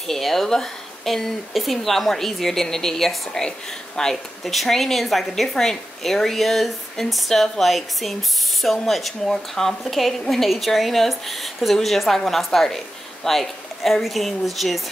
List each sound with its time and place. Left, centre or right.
0.0 s speech: centre
1.5 s a woman's voice: centre
4.5 s a woman's voice: centre